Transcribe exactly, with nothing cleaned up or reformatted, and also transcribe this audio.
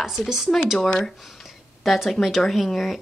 So this is my door. That's like my door hanger.